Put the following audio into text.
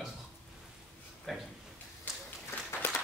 Thank you.